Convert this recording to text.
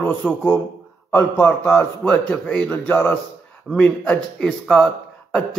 نوصوكم ال partage وتفعيل الجرس من أجل إسقاط.